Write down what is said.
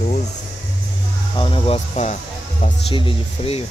12. Olha o negócio pra pastilha de freio.